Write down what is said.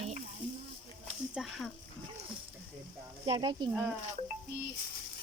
มันจะหัก อยากได้กิ่งนี้ พี่